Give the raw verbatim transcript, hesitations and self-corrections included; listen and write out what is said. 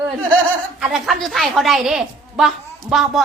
อันนั้นคำสุดท้ายเขาได้เด้บ่บ่บ่。